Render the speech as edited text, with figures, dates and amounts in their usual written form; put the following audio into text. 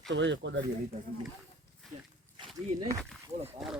તો ભાઈ કોદાળી લીધા. ઈ નહીં, બોલો.